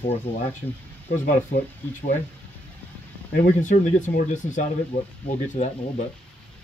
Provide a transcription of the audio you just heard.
Forth little action. Goes about a foot each way. And we can certainly get some more distance out of it, but we'll get to that in a little bit.